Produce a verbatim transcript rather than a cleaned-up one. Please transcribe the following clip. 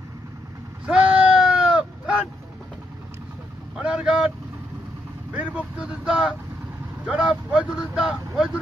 সাবধান। অনারঘাট বীর মুক্তিযোদ্ধা জনাব মহিদুল। মহিদুল।